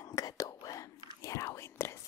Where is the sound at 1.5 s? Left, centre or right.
Left.